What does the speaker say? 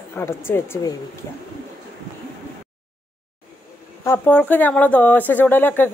അടച്ച് വെച്ച് വേവിക്കുക. അപ്പോൾക്ക് നമ്മൾ ദോശ ചുടലൊക്കെ.